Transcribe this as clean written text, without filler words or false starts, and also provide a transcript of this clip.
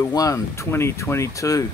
1, 2022.